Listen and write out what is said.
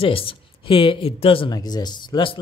Exist. Here it doesn't exist. Let's